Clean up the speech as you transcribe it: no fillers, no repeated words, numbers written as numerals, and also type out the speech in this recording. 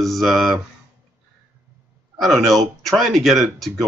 I don't know, trying to get it to go